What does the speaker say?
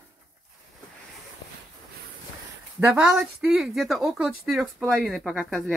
Давала 4, где-то около 4,5 пока козлят.